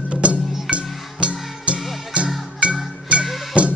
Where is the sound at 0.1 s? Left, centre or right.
Right.